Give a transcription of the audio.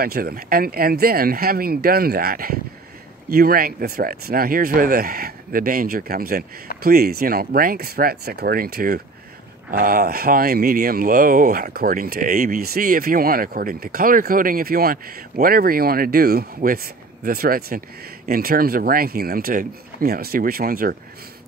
Bunch of them. And then, having done that, you rank the threats. Now, here's where the danger comes in. Please, rank threats according to high, medium, low, according to ABC if you want, according to color coding if you want, whatever you want to do with the threats in terms of ranking them to, see which ones are